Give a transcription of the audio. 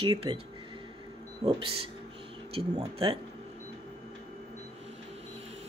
Stupid. Whoops. Didn't want that.